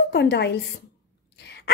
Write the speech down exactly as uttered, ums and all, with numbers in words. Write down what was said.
Condyles.